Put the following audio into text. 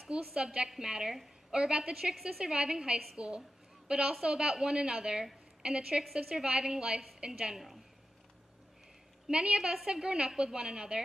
School subject matter or about the tricks of surviving high school, but also about one another and the tricks of surviving life in general. Many of us have grown up with one another.